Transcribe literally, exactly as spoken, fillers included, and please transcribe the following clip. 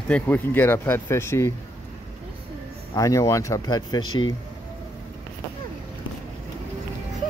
Think we can get a pet fishy? Anya wants a pet fishy.